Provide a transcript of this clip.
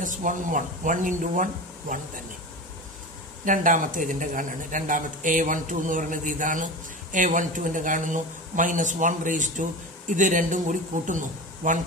1 1 1 into 1 1 തന്നെ. രണ്ടാമത്തെ ഇതിന്റെ കാണാണ്. രണ്ടാമത്തെ A12 എന്ന് പറയുന്നത് ഇതാണ്. A12-ന്റെ കാണുന്നു. -1 റേസ് ടു ഇത് രണ്ടും കൂടി കൂട്ടുന്നു. 1.